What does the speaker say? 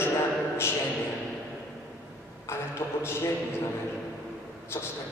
Na ziemię. Ale to od ziemi zależy, co z tego.